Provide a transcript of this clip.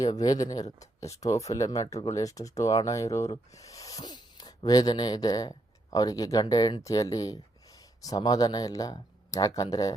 ವೇದನೆ ಇರುತ್ತೆ. ಎಷ್ಟೋ ಫಿಲಮ್ ಆ್ಯಕ್ಟ್ರುಗಳು, ಎಷ್ಟೆಷ್ಟೋ ಹಣ ಇರೋರು, ವೇದನೆ ಇದೆ ಅವರಿಗೆ. ಗಂಡ ಹೆಂಡತಿಯಲ್ಲಿ ಸಮಾಧಾನ ಇಲ್ಲ. ಯಾಕಂದರೆ.